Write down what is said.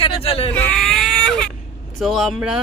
তো আমরা।